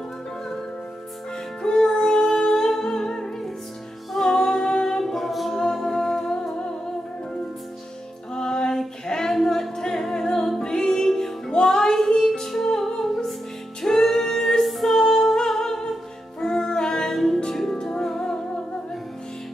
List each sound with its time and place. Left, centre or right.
1.6 s music: centre
4.3 s music: centre
5.0 s a capella: centre
5.6 s humming: centre
8.4 s a capella: centre
10.6 s music: centre